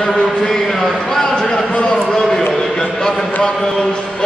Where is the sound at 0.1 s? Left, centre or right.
Centre.